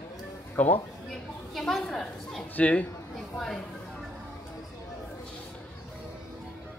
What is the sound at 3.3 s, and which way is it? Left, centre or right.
Speech, centre.